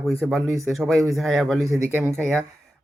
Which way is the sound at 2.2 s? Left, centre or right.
Centre.